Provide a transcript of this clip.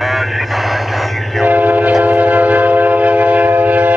Sì, GCO.